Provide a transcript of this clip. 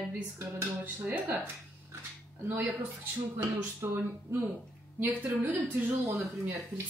Близкого родного человека. Но я просто к чему клоню, что, ну, некоторым людям тяжело, например, перед